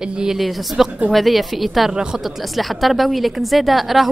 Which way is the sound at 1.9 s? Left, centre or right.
Centre.